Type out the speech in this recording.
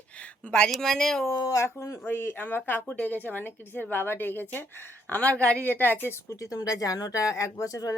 বাড়ি মানে ও এখন ওই আমার কাকু ডেকেছে, মানে ক্রিসের বাবা ডেকেছে। আমার গাড়ি যেটা আছে স্কুটি, তোমরা জানো, ওটা 1 বছর হলে।